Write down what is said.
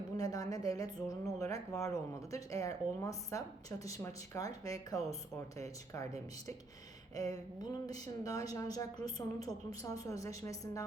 Bu nedenle devlet zorunlu olarak var olmalıdır. Eğer olmazsa çatışma çıkar ve kaos ortaya çıkar demiştik. Bunun dışında Jean-Jacques Rousseau'nun toplumsal sözleşmesinden